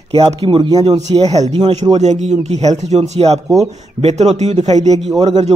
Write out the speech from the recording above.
कि आपकी मुर्गियां जो सी है हेल्दी होना शुरू हो जाएंगी, उनकी हेल्थ जो सी है आपको बेहतर होती हुई दिखाई देगी। और अगर जो